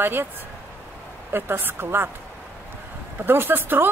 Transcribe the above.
Дворец – это склад. Потому что.